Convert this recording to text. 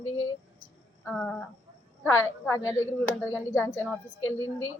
కాకినాడ దగ్గర ఊరు ఉంటుంది కానీ జనసేన ఆఫీస్కి వెళ్ళింది.